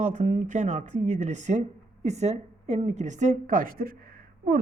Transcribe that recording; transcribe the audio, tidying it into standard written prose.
16'nın 2n artı 7'lisi ise n'in ikilisi kaçtır?